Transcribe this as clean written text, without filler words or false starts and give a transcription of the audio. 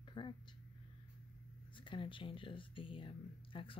Correct. This kind of changes the axon.